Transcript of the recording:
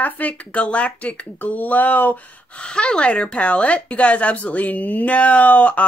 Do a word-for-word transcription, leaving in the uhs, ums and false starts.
Galactic Glow Highlighter Palette. You guys absolutely know